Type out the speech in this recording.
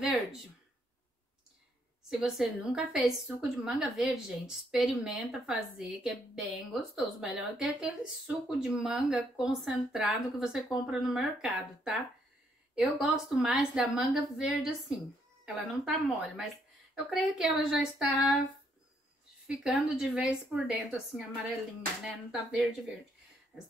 Verde. Se você nunca fez suco de manga verde, gente, experimenta fazer, que é bem gostoso. Melhor que aquele suco de manga concentrado que você compra no mercado, tá? Eu gosto mais da manga verde assim. Ela não tá mole, mas eu creio que ela já está ficando de vez por dentro, assim, amarelinha, né? Não tá verde, verde. Mas